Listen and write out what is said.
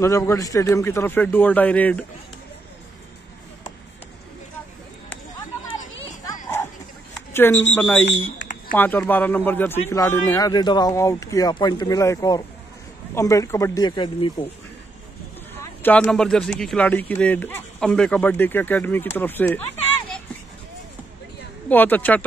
Najafgarh stadium की तरफ से डू और die red. Chain बनाई 5 और 12 नंबर जर्सी खिलाड़ी ने, रेडर आउट किया, पॉइंट मिला एक और अम्बे कबड्डी एकेडमी को। 4 नंबर जर्सी की खिलाड़ी की रेड अम्बे कबड्डी के एकेडमी की तरफ से, बहुत अच्छा।